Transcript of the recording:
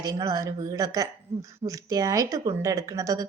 കാര്യങ്ങളും അവർ വീടൊക്കെ വൃത്തിയായിട്ട് കൊണ്ടെടുക്കുന്നതൊക്കെ.